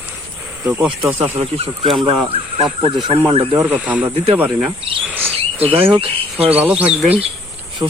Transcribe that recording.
তো কষ্ট আছে আসলে কৃষককে আমরা প্রাপ্য যে সম্মানটা দেওয়ার কথা আমরা দিতে পারি না। তো যাই হোক, সবাই ভালো থাকবেন, সুস্থ।